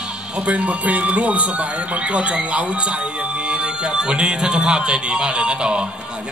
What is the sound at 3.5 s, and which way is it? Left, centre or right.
A man's voice, right.